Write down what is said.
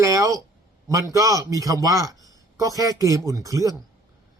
แล้วมันก็มีคำว่าก็แค่เกมอุ่นเครื่อง